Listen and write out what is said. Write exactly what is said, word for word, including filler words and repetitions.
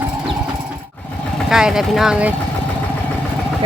ใกล้เลยพี่น้องเลย